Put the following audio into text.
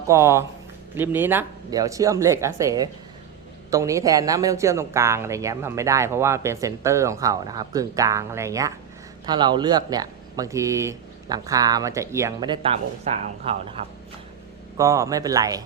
ก็ริมนี้นะ เดี๋ยวเชื่อมเหล็กอาเส ตรงนี้แทนนะไม่ต้องเชื่อมตรงกลางอะไรเงี้ยมันทำไม่ได้เพราะว่าเป็น center ของเขานะครับกึ่งกลางอะไรเงี้ย ถ้าเราเลือกเนี่ยบางทีหลังคามันจะเอียงไม่ได้ตามองศาของเขานะครับ ก็ไม่เป็นไร